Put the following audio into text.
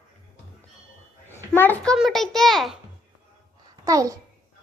ಮಾಡಿಸ್ಕೊಂಬಿಟ್ಟೈತೆ ತೈಲ್.